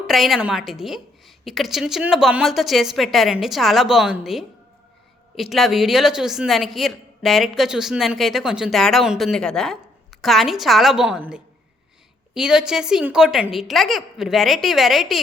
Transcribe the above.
Train అనమాట ఇది. ఇక్కడ చిన్న చిన్న బొమ్మలతో చేసి పెట్టారండి, చాలా బాగుంది. ఇట్లా వీడియోలో చూసిన దానికి డైరెక్ట్గా చూసిన దానికైతే కొంచెం తేడా ఉంటుంది కదా, కానీ చాలా బాగుంది. ఇది వచ్చేసి ఇంకోటండి. ఇట్లాగే వెరైటీ వెరైటీ.